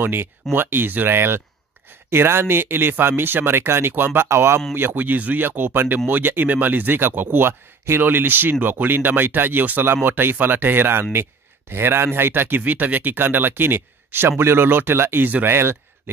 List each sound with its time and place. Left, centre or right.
0.0 s speech: right